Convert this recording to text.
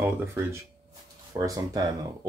Out the fridge for some time now.